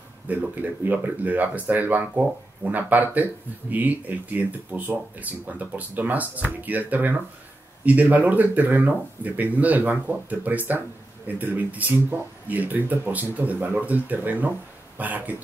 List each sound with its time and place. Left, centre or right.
0.3 s speech: right